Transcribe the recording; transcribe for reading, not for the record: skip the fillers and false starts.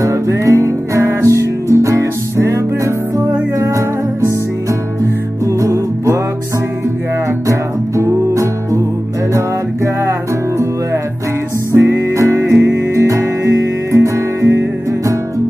Bem, acho que sempre foi assim. O boxe acabou, melhor ligar no UFC.